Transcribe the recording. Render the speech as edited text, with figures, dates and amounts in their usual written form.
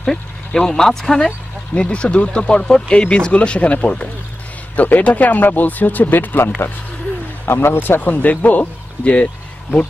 এবং মাঝখানে নির্দিষ্ট দূরত্ব পরপর এই বীজগুলো সেখানে পড়বে। তো এটাকে আমরা বলছি হচ্ছে বেড প্লান্টার। আমরা হচ্ছে এখন দেখব যে ভুট্টা।